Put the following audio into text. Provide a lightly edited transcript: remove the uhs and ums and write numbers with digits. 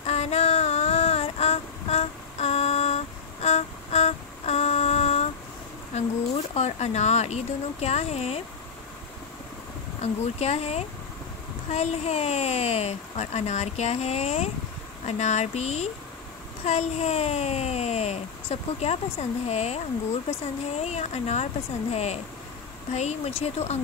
अनार। आ आ आ आ आ आ। अंगूर और अनार ये दोनों क्या हैं? अंगूर क्या है? फल है। और अनार क्या है? अनार भी फल है। सबको क्या पसंद है? अंगूर पसंद है या अनार पसंद है? भाई मुझे तो।